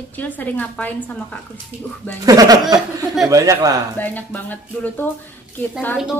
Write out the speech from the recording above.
Kecil sering ngapain sama Kak Kristi? Banyak. Ya, banyak lah. Banyak banget. Dulu tuh kita tuh.